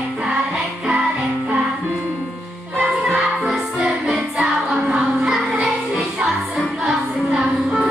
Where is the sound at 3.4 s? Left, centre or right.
Centre.